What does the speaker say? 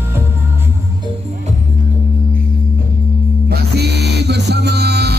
Masih bersama.